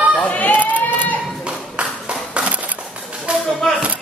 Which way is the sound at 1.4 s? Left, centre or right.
Right.